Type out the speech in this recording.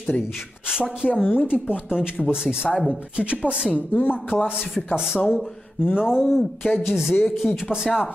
3. Só que é muito importante que vocês saibam que, tipo assim, uma classificação não quer dizer que, tipo assim, ah,